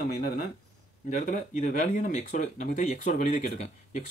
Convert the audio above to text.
நம்ம என்னதுன்னா இந்த இடத்துல இது வேல்யூ நம்ம எக்ஸோட, நமக்கு எக்ஸோட வேல்யூ தான் கேட்டிருக்கேன். எக்ஸ்.